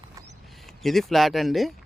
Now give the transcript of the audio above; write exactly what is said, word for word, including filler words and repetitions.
ఇది ఫ్లాట్ అండి.